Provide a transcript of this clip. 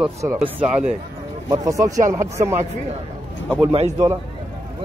السلام. بس عليك ما تفصلش يعني، ما حد سمعك فيه أبو المعيز دول.